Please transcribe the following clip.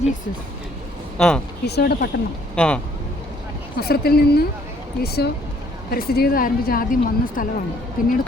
Jesus. ഈശോയുടെ പട്ടണം. നസ്രത്തിൽ നിന്ന് ഈശോ പരസ്യജീവിതം ആരംഭിച്ച് ആദ്യം വന്ന സ്ഥലമാണ്. പിന്നീട്.